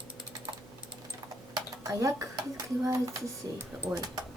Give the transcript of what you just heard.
А як відкриваються сейфи? Ой.